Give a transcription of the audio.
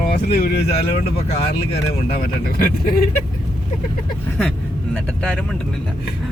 റോസിന്റെ YouTube channel കൊണ്ട് ഇപ്പൊ കാറിൽ കയറിയാൽ മുണ്ടാൻ പറ്റണ്ട. എന്നിട്ടാരും മിണ്ടുന്നില്ല.